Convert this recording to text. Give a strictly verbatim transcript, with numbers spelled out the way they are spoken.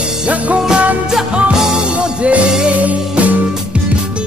Nako manja ongode.